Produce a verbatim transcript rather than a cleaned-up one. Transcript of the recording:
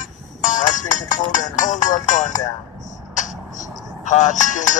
Heartstrings are pulled and whole world torn down. Heartstrings.